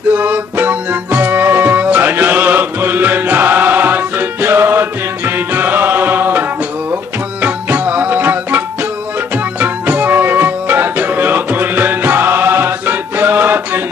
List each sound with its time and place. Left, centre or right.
0.1 s music: right
7.4 s music: right